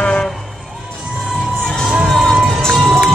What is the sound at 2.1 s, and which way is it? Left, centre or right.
Music, centre.